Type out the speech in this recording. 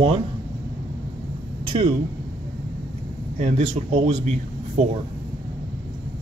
1, 2, and this would always be 4.